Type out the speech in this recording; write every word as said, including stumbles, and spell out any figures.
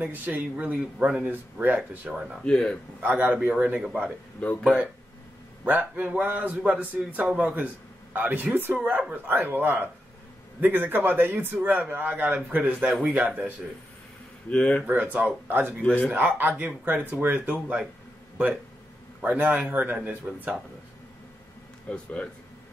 Nigga shit, you really running this reactor shit right now. Yeah. I gotta be a real nigga about it. No cap. But rapping wise, we about to see what you talking about, cause out of YouTube rappers, I ain't gonna lie. Niggas that come out that YouTube rapping, I gotta put this that we got that shit. Yeah. Real talk. I just be Yeah. listening. I, I give credit to where it's due, like, but right now I ain't heard nothing that's really topping us. That's facts.